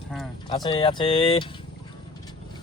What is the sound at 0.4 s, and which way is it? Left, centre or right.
Speech, centre.